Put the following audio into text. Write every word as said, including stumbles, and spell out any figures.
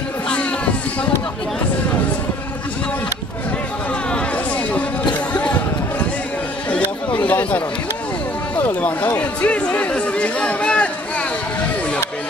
El de afuera lo levantaron. No lo levantó. Una pena.